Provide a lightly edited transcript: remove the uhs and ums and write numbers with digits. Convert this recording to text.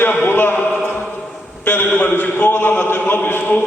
Була перекваліфікована на Тернопільську.